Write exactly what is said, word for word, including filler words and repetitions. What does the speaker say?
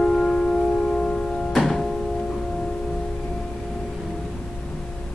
(no speech)